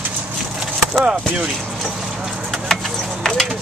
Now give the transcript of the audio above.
Ah, beauty.